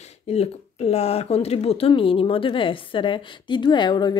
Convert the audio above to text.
Il contributo minimo deve essere di 2,50 euro.